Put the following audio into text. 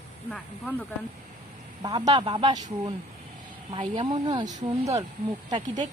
না, বন্ধ করেন। বাবা বাবা শুন, মাইয়া মনে হয় সুন্দর, মুখটা কি দেখ।